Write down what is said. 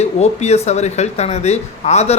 OPS அவர்கள் தனது ஆதரவு.